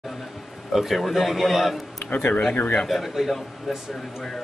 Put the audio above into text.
Okay, we're going. We're live. Okay, ready? Here we go. I typically don't necessarily wear.